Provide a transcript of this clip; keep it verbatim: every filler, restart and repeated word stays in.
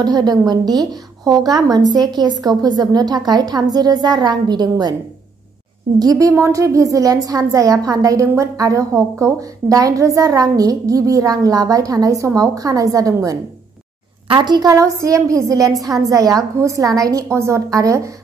होदोंमोन दि हकआ मोनसे केसखौ फोजोबनो थाखाय थामजि रोजा रां बिदोंमोन। गिबि मन्थ्रि भिजिलेन्स हानजाया फान्दायदोंमोन आरो हकखौ दाइन रोजा रांनि गिबि रां लाबाय थानाय समाव खानाय जादोंमोन। आथिखालाव सिएम भिजिलेन्स हानजाया घुस लानायनि अजद आरो।